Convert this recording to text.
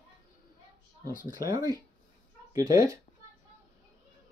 Nice and cloudy. Good head.